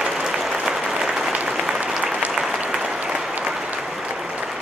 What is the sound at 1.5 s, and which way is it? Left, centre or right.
Applause, centre.